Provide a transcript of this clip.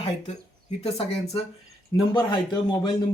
आहेत इथं, सगळ्यांचं नंबर आहे, मोबाईल नंबर.